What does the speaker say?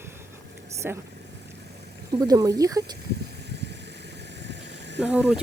Все. Будемо їхати. На городі.